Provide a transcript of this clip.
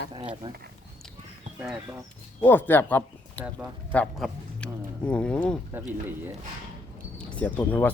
แซ่บไหมแซ่บบ่ โอ้แซ่บครับ แซ่บบ่ แซ่บครับ อืม อืม แซ่บอีหลี เสียต้นมันว่า